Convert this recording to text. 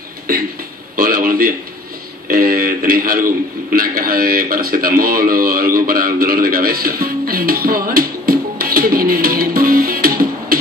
Hola, buenos días. ¿Tenéis algo, una caja de paracetamol o algo para el dolor de cabeza? A lo mejor te viene bien.